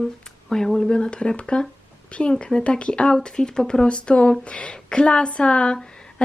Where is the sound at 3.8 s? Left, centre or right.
Left.